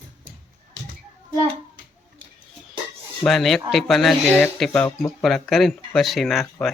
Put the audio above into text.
લે. બાને એક ટીપા નાખી દે, એક ટીપા બપોરા કરીને પછી નાખવા.